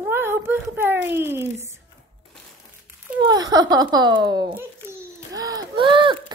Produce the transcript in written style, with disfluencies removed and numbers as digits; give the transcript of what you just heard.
Whoa, blueberries. Whoa. Look.